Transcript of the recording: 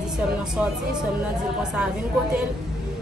Di sè m nan sòti, sè m nan di l konsa vin kote l.